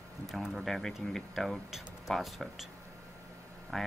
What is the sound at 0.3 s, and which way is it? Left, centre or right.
Speech, centre.